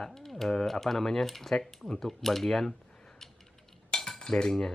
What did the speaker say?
Apa namanya, cek untuk bagian bearingnya.